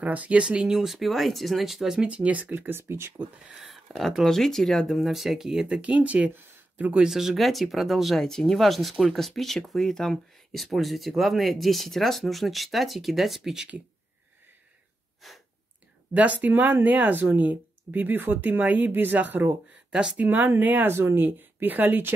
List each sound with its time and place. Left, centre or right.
0.0 s speech: right
0.4 s speech: centre
2.0 s speech: right
2.5 s speech: right
3.2 s speech: right
4.2 s speech: centre
5.8 s speech: right
6.3 s a sound: right
7.0 s speech: centre
15.2 s speech: centre
16.1 s speech: right
20.9 s speech: right